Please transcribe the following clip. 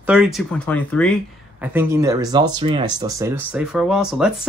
32.23. I think in the results screen, I still stay for a while. So let's